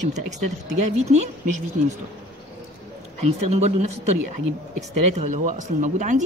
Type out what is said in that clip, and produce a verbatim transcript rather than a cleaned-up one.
بتاع X تلاتة في اتجاه V اتنين مش V اتنين star. هنستخدم برضو نفس الطريقة، هجيب X تلاتة اللي هو أصلا موجود عندي.